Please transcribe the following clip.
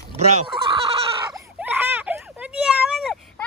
Bravo.